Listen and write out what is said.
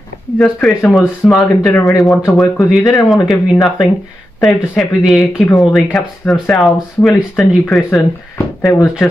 This person was smug and didn't really want to work with you. They didn't want to give you nothing. They were just happy there, keeping all their cups to themselves. Really stingy person that was just